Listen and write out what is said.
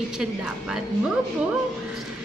Kitchen dapat. Bobo!